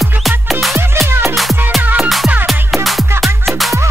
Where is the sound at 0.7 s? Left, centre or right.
Right.